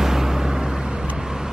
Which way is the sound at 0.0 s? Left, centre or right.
Centre.